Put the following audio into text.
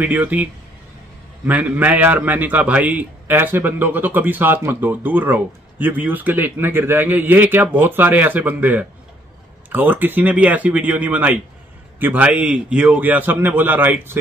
Video थी। मैंने कहा भाई ऐसे बंदों का तो कभी साथ मत दो, दूर रहो, ये व्यूज के लिए इतने गिर जाएंगे। ये क्या बहुत सारे ऐसे बंदे हैं और किसी ने भी ऐसी वीडियो नहीं बनाई कि भाई ये हो गया, सबने बोला राइट।